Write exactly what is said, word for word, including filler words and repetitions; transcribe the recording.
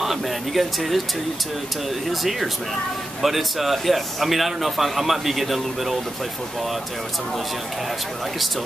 Man. You got to his to, to, to his ears, man. But it's uh, yeah. I mean, I don't know if I'm, I might be getting a little bit old to play football out there with some of those young cats, but I could still.